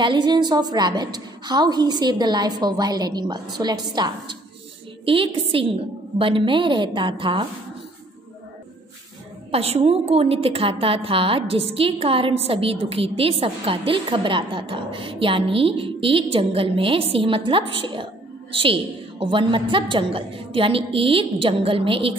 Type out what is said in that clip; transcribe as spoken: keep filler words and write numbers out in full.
Intelligence of rabbit, how he saved the life of wild animal. So let's start. एक Singh one में रहता था, पशुओं को नित खाता था, जिसके कारण सभी दुखी थे, सबका दिल घबराता था। यानी एक जंगल में, सिंह मतलब शेर, वन मतलब जंगल, तो यानी एक जंगल में एक।